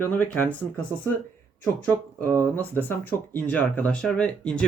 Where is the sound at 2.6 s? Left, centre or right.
Centre.